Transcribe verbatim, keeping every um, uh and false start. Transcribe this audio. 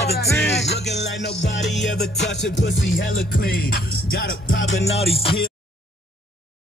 Looking like nobody ever touched it, pussy hella clean. Got it popping all these pills.